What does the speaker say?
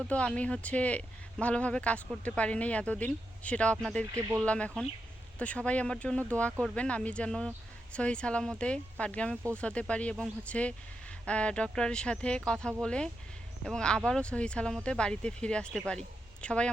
তো আমি হচ্ছে ভালোভাবে কাজ করতে পারিনি এতদিন, সেটাও আপনাদেরকে বললাম এখন। তো সবাই আমার জন্য দোয়া করবেন, আমি যেন সহি সালামতে পাটগ্রামে পৌঁছাতে পারি এবং হচ্ছে ডক্টরের সাথে কথা বলে এবং আবারও সহি সালামতে বাড়িতে ফিরে আসতে পারি। সবাই।